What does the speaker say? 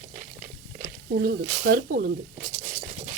உளுந்து, கருப்பு உளுந்து.